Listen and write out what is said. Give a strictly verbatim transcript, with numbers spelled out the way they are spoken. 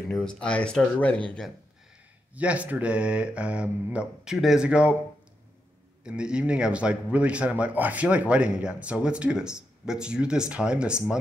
News. I started writing again. Yesterday, um, no, two days ago, in the evening, I was like really excited. I'm like, oh, I feel like writing again. So let's do this. Let's use this time, this month.